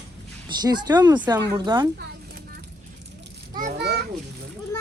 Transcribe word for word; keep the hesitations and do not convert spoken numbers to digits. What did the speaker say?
Bir şey istiyor musun sen buradan?